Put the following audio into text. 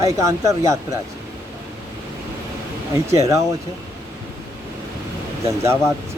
આ એક આંતરયાત્રા છે. અહીં ચહેરાઓ છે, ઝંઝાવાત છે.